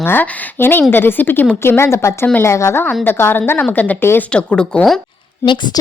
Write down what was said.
ஏன்னா இந்த ரெசிபிக்கு முக்கியமே அந்த பச்சை மிளகாய் தான். அந்த காரம் தான் நமக்கு அந்த டேஸ்ட்டை கொடுக்கும். நெக்ஸ்ட்டு.